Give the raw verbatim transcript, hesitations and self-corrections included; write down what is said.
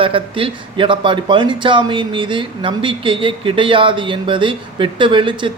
தமிழகத்தில் எடப்பாடி பழனிசாமியின் மீது நம்பிக்கையே கிடையாது என்பது வெட்ட வெளிச்ச.